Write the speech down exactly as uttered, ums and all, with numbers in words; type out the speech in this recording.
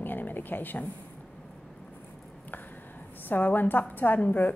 Any medication. So I went up to Edinburgh.